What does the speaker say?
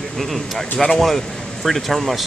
Because I don't want to predetermine myself.